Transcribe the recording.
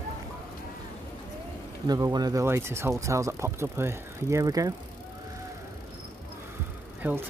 Another one of the latest hotels that popped up a year ago. Hilton.